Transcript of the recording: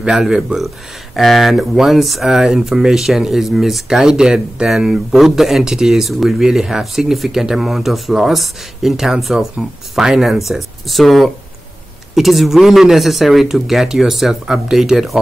Valuable. And once information is misguided, then both the entities will really have significant amount of loss in terms of finances. So it is really necessary to get yourself updated.